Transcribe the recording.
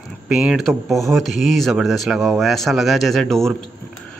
Paint तो बहुत ही ज़बरदस्त लगा हुआ है, ऐसा लगा है जैसे डोर।